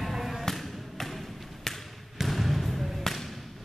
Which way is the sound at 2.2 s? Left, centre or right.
Centre.